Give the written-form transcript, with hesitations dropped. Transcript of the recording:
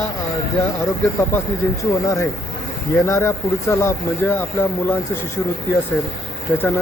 ज्या आरोग्य तपासणी ज्यांची होणार आहे, येणाऱ्या पुढचा लाभ म्हणजे आपल्या मुलांचं शिष्यवृत्ती असेल, त्याच्यानंतर.